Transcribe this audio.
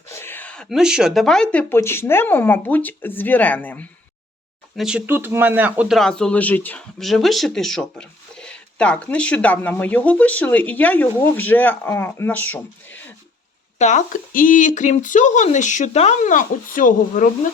Ну що, давайте почнемо, мабуть, з Вірени. Значить, тут в мене одразу лежить вже вишитий шопер. Так, нещодавно ми його вишили, і я його вже ношу. Так, і крім цього, нещодавно у цього виробника.